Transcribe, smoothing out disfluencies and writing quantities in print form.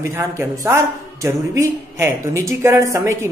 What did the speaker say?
संविधान के अनुसार जरूरी भी है। तो निजीकरण समय की।